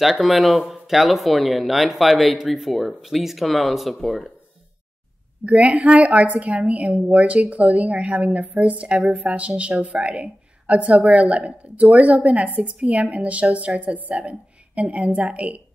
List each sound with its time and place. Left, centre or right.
0.0 s speech: centre
5.4 s a woman's voice: right